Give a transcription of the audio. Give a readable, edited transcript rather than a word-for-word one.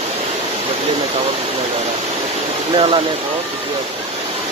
बदले में चावल दिया जा रहा है, लेकिन रुकने वाला नहीं, बहुत बिजी है।